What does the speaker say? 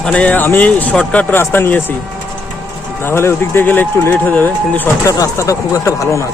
মানে আমি শর্টকাট রাস্তা নিয়েছি, নাহলে ওদিক দিয়ে গেলে একটু লেট হয়ে যাবে, কিন্তু শর্টকাট রাস্তাটা খুব একটা ভালো না।